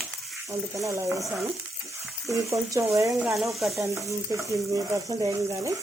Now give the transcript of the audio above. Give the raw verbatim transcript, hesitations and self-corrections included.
అందుకని అలా వేసాను. ఇవి కొంచెం వేయంగానే, ఒక ten fifteen percent వేయంగానే.